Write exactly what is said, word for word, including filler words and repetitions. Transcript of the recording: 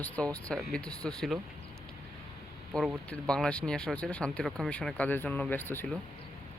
অবস্থা বিধ্বস্ত ছিল। পরবর্তীতে বাংলাদেশ নিয়ে আসা হয়েছিল, শান্তিরক্ষা মিশনের কাজের জন্য ব্যস্ত ছিল।